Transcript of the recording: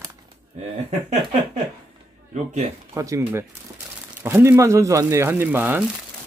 예. 이렇게 찍는데 한 입만 선수 왔네요. 한 입만.